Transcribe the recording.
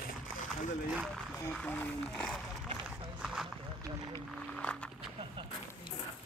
Ándale ya.